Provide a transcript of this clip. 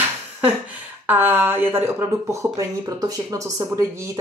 A je tady opravdu pochopení pro to všechno, co se bude dít.